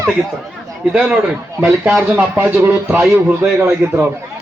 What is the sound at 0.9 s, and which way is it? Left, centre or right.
A man's voice, centre.